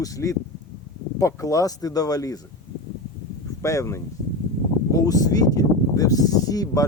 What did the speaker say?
Слід покласти до валізи? Впевненість. Бо у світі, де всі